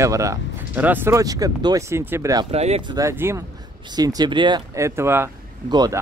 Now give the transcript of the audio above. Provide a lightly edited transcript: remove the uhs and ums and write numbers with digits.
Евро. Рассрочка до сентября. Проект сдадим в сентябре этого года.